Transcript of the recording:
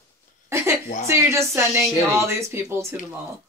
Wow. So you're just sending all these people to the mall.